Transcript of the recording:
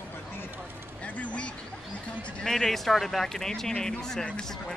May Day started back in 1886 when